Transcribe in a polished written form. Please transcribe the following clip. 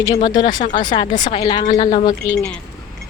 Medyo madulas ang kalsada, so kailangan lang lang mag-ingat.